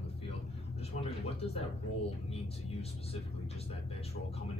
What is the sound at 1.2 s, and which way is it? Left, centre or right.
Speech, centre.